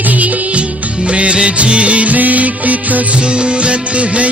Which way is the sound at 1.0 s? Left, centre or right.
Right.